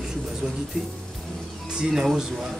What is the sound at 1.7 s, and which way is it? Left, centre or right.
Speech, centre.